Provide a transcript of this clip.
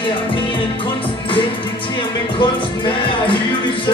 Mere end kunsten den dikterer, men kunsten er at hive.